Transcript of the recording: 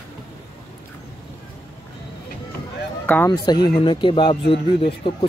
काम सही होने के बावजूद भी दोस्तों कुछ।